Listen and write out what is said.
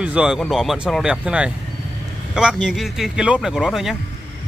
Rồi con đỏ mận sao nó đẹp thế này. Các bác nhìn cái lốp này của nó thôi nhé.